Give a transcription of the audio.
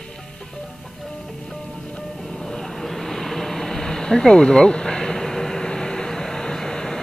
There goes the boat.